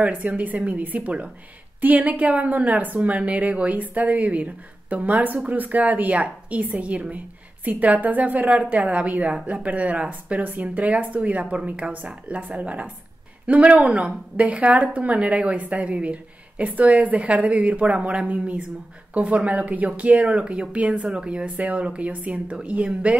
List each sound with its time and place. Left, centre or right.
0.0 s a woman's voice: right